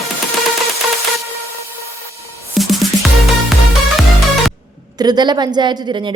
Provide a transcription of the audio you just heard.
ത്രിതല പഞ്ചായത്ത്.